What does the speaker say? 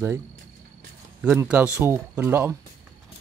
Đấy, gân cao su, gân lõm.